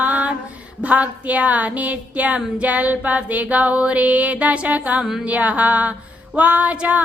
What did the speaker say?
भक्त्या नित्यं जल्पति गौरी दशकं यः। वाचा।